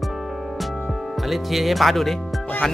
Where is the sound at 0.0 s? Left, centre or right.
Centre.